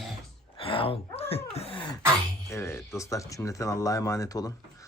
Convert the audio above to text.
Evet dostlar, cümleten Allah'a emanet olun.